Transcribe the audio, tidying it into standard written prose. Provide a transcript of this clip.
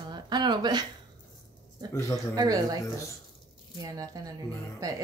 I don't know, but there's nothing. I really like this. Yeah, nothing underneath, but.